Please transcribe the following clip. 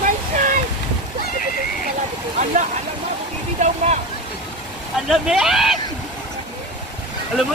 Ala, alam mo, butiti daw ma. Ang lamig! Alam mo,